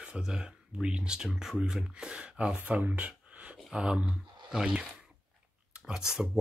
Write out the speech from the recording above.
For the readings to improve, and I've found that's the